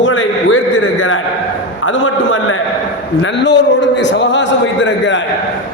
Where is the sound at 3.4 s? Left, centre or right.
Left.